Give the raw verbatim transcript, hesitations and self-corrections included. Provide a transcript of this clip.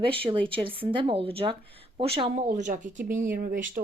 Beş yılı içerisinde mi olacak? Boşanma olacak iki bin yirmi beşte.